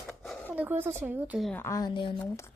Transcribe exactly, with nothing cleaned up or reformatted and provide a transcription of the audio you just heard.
근데 그래서 사실 이것도 잘, 아, 근데 이건 너무 딱딱.